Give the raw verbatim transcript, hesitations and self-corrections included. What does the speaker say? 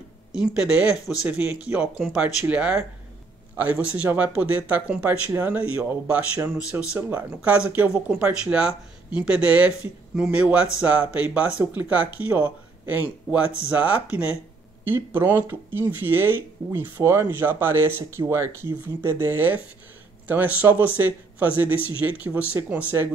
Em P D F, você vem aqui, ó, compartilhar. Aí você já vai poder tá compartilhando aí, ó, baixando no seu celular. No caso aqui eu vou compartilhar em P D F no meu WhatsApp. Aí basta eu clicar aqui, ó, em WhatsApp, né? E pronto, enviei o informe, já aparece aqui o arquivo em P D F. Então é só você fazer desse jeito que você consegue.